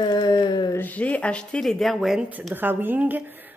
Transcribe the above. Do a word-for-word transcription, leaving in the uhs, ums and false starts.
Euh, j'ai acheté les Derwent Drawing.